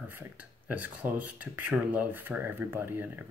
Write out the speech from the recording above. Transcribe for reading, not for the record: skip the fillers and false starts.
Perfect, as close to pure love for everybody and everything.